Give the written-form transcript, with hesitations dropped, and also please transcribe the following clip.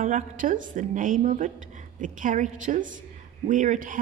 Karakters, the name of it, the characters, where it